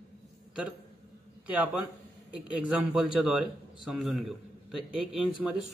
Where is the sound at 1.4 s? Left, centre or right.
Centre.